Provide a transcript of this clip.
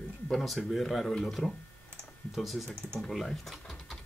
Bueno, se ve raro el otro. Entonces aquí pongo light.